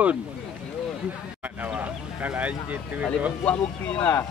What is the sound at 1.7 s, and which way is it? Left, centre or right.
Speech, right.